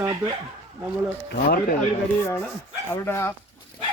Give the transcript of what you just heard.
നമ്മൾ അവർ കരിയാണ് അവരുടെ ആ.